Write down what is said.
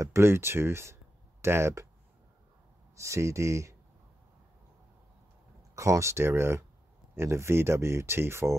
A Bluetooth DAB CD car stereo in a VW T4.